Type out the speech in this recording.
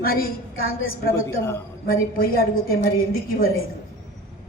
మరి కాంగ్రెస్ ప్రభుత్వం మరి పొయ్యి అడిగితే మరి ఎందుకు ఇవ్వలేదు?